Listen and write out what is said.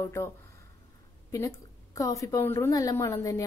കേട്ടോ. പിന്നെ കോഫി പൗഡറും നല്ല മണം തന്നെയാണ്.